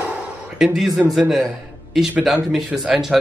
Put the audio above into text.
In diesem Sinne, ich bedanke mich fürs Einschalten.